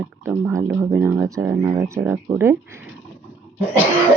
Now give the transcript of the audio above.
একদম ভালোভাবে নাড়াচাড়া নাড়াচাড়া করে।